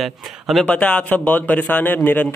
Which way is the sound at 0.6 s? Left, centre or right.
Left.